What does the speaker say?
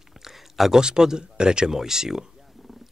A Gospod reče Mojsiju.